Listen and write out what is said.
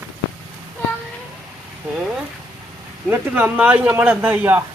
എന്നിട്ട് നന്നായി നമ്മൾ എന്താ ചെയ്യുക?